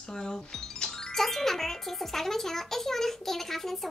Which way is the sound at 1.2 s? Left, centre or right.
Centre.